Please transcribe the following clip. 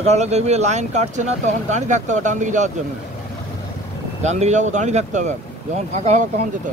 তাহলে দেখবি লাইন কাটছে না, তখন দাঁড়িয়ে থাকতে হবে ডান দিকে যাওয়ার জন্য। ডান দিকে যাবো, দাঁড়িয়ে থাকতে হবে, যখন ফাঁকা হবে তখন যেতে হবে।